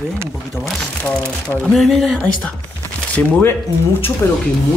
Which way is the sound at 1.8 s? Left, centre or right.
Centre.